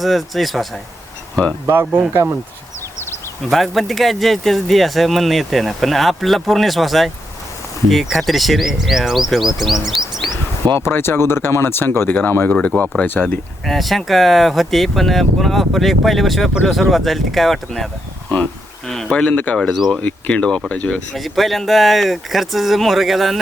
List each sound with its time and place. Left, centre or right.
0.0 s speech: centre
1.6 s speech: right
3.5 s speech: centre
10.8 s speech: left
12.5 s speech: centre
13.2 s speech: centre
19.1 s speech: centre
19.5 s speech: centre
20.0 s speech: left
20.9 s speech: centre